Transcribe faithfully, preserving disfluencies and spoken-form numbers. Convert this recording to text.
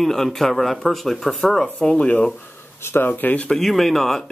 Uncovered. I personally prefer a folio style case, but you may not.